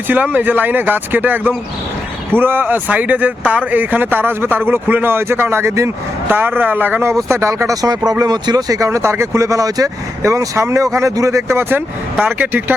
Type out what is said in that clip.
ছিলাম এই যে লাইনে গাছ কেটে একদম পুরো সাইডে যে তার, এইখানে তার আসবে, তারগুলো খুলে নেওয়া হয়েছে, কারণ আগের দিন তার লাগানো অবস্থায় ডাল কাটার সময় প্রবলেম হচ্ছিল, সেই কারণে তারকে খুলে ফেলা হয়েছে। এবং সামনে ওখানে দূরে দেখতে পাচ্ছেন তারকে ঠিকঠাক।